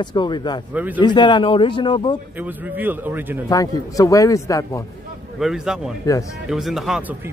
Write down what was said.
Let's go with that. Is there an original book? It was revealed originally. Thank you. So where is that one? Where is that one? Yes. It was in the hearts of people.